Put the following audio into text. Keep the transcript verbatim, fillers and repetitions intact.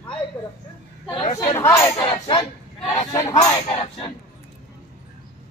High corruption. Corruption high corruption. Corruption high corruption.